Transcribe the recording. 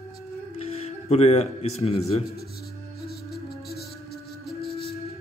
Buraya isminizi,